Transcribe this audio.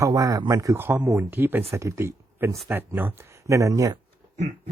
ราะว่ามันคือข้อมูลที่เป็นสถิติเป็น stat เนาะดังนั้นเนี่ย